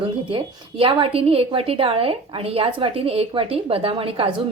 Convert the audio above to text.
घेते. या वाटीनी एक वाटी डाळ आहे आणि याच वाटीने एक वाटी बदाम आणि काजू.